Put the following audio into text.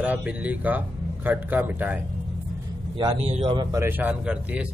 बिल्ली का खटका मिटाएं, यानी ये जो हमें परेशान करती है।